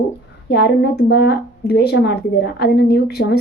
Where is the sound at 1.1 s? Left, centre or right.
Left.